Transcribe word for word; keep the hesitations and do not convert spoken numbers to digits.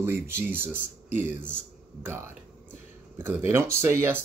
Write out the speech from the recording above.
Believe Jesus is God. Because if they don't say yes